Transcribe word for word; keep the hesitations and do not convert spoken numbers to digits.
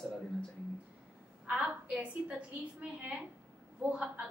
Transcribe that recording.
सलाह देना चाहेंगे? आप ऐसी तकलीफ में हैं, वो।